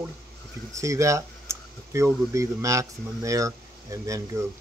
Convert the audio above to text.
If you can see that, the field would be the maximum there, and then go